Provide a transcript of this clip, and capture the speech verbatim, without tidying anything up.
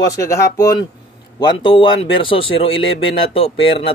Kagahapon, one two one versus zero eleven na to, pair na.